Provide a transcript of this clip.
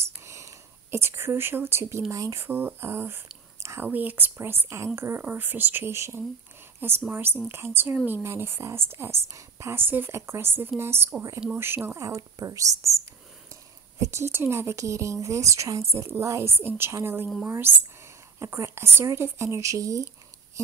It's crucial to be mindful of how we express anger or frustration, as Mars in Cancer may manifest as passive aggressiveness or emotional outbursts. The key to navigating this transit lies in channeling Mars' assertive energy.